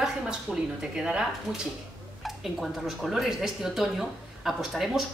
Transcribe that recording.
Traje masculino te quedará muy chic. En cuanto a los colores de este otoño, apostaremos